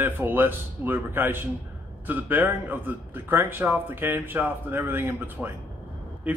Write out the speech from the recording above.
Therefore less lubrication to the bearing of the crankshaft, the camshaft, and everything in between. If